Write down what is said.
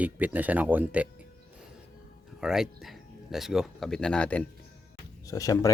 Higpit na siya ng konti. Alright, let's go. Kabit na natin. So syempre,